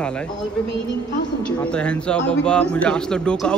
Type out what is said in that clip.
आलाय. आता ह्यांचा बाबा म्हणजे असलं डोकं.